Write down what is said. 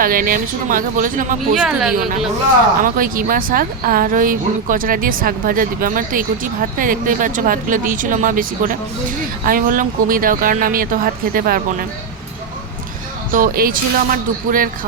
লাগাইনি, আমি শুধু মাকে বলেছিলাম মা পোস্ত দিও না, আমাকে ওই কিমা শাক আর ওই কচড়া দিয়ে শাক ভাজা দিবে। আমার তো এই কটি ভাত পাই, দেখতেই পাচ্ছ ভাতগুলো দিয়েছিল মা বেশি করে। আমি বললাম কমিয়ে দাও, কারণ আমি এত ভাত খেতে পারবো না। তো এই ছিল আমার দুপুরের খাওয়া।